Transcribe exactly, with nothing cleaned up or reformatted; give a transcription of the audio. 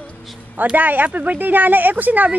O, Day, happy birthday, nanay. Eh, kung sinabi.